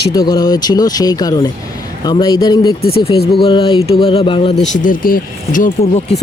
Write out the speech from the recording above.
করা হয়েছিল। সেই কারণে আমরা ইদানিং দেখতেছি ফেসবুকাররা, ইউটিউবাররা বাংলাদেশিদেরকে জোরপূর্বক কিছু।